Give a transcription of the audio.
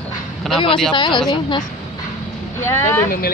Kenapa Tapi masih sayang nggak sih, Nas? Ya.